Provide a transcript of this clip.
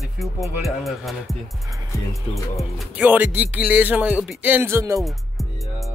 Die fuelpomp wil nie aangegaan het nie. En toe Ja, die dikkie lees my op die engine nou. Ja.